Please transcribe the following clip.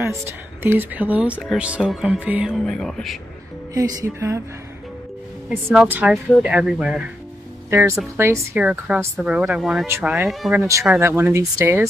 These pillows are so comfy. Oh my gosh. Hey, CPAP. I smell Thai food everywhere. There's a place here across the road I want to try. We're going to try that one of these days.